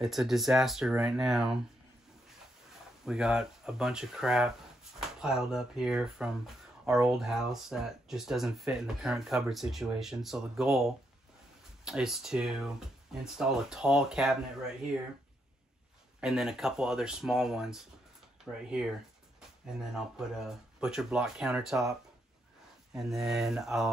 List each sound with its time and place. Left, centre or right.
0.0 s speech: centre
3.1 s speech: centre
16.2 s speech: centre
19.8 s speech: centre
22.9 s speech: centre